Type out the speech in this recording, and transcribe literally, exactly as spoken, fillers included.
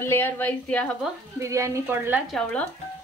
Layer wise ଦିଆହବ। ବିରିୟାନୀ ପଡ଼ିଲା ଚାଉଳ।